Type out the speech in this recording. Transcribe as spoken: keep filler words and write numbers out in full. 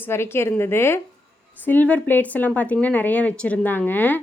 வரைக்கும் இருந்தது. Silver plates எல்லாம் பார்த்திங்கன்னா நிறைய வச்சுருந்தாங்க.